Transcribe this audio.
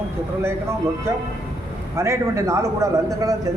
చిత్రలేఖనం, నృత్యం అనేటువంటి నాలుగు కూడా లలిత కళలు.